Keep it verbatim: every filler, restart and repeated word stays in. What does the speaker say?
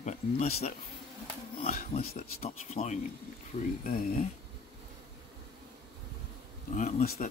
But unless that, unless that stops flowing through there, all right, unless that